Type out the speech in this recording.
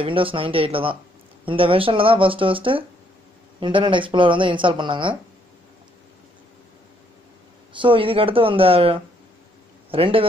Windows 98 தான். இந்த வெர்ஷனில் தான் first internet explorer வந்து இன்ஸ்டால் பண்ணாங்க. ஸோ இதுக்கடுத்து வந்த ரெண்டு